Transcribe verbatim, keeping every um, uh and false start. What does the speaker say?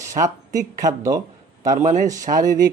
সাত্ত্বিক খাদ্য, তার মানে শারীরিক।